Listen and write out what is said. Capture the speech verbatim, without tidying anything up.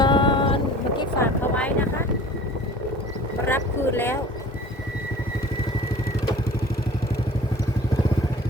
อนเมื่อกี้ฝากเขาไว้นะคะ มารับคืนแล้ว